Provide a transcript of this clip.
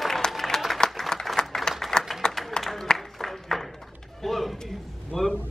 Blue. Blue.